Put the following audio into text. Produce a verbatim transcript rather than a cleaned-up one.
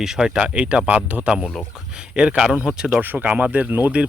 বিষয়টা এইটা বাধ্যতামূলক। এর কারণ হচ্ছে দর্শক, আমাদের নদীর।